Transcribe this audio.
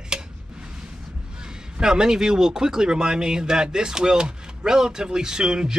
Now, many of you will quickly remind me that this will relatively soon